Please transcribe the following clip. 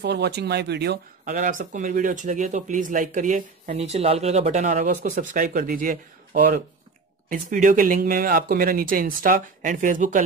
For watching my video. अगर आप सबको मेरी वीडियो अच्छी लगी है तो प्लीज़ लाइक करिए एंड नीचे लाल कलर का बटन आ रहा होगा उसको सब्सक्राइब कर दीजिए। और इस वीडियो के लिंक में आपको मेरा नीचे इंस्टा एंड फेसबुक का।